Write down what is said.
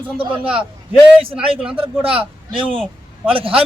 సందర్భంగా జేఏసీ నాయకులందరికీ కూడా మేము వాళ్ళకి హామీ.